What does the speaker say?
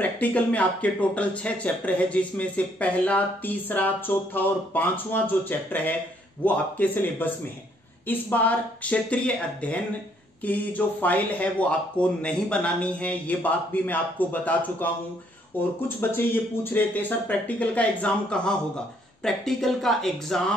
Practical में आपके total 6 chapter है, जिसमें से पहला, तीसरा, चौथा और पांचवा जो चैप्टर है वो आपके सिलेबस में है। इस बार क्षेत्रीय अध्ययन की जो फाइल है वो आपको नहीं बनानी है, ये बात भी मैं आपको बता चुका हूं। और कुछ बच्चे ये पूछ रहे थे सर प्रैक्टिकल का एग्जाम कहाँ होगा? प्रैक्टिकल का एग्जाम।